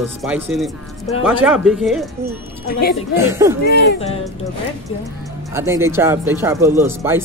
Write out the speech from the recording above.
Spice in it. Watch out, big head. I like the kick, the red. I think they try to put a little spice.